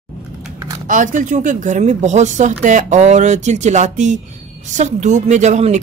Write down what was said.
आजकल चूँकि गर्मी बहुत सख्त है और चिलचिलाती सख्त धूप में जब हम।